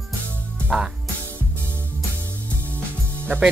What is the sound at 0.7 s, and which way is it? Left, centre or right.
Speech, centre.